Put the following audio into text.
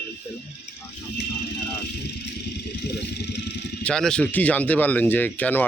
পেলাম আর সঙ্গে সঙ্গে এনারা আসেন, এসে রেস্কিউ করে। চায়না কি জানতে পারলেন যে কেন?